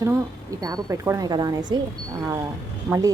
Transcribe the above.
ఈ ట్యాప్ పెట్టుకోవడమే కదా అనేసి మళ్ళీ.